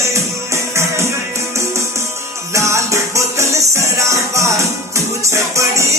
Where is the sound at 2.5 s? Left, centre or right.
Right.